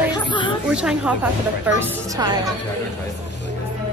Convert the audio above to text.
We're trying hot pot for the first time.